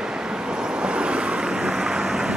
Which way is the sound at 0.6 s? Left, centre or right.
Centre.